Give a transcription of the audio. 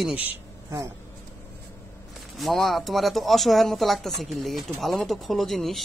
জিনিস। হ্যাঁ মামা, তোমার এত অসহায়ের মতো লাগতেছে কি লেগে? একটু ভালো মতো খোলো জিনিস।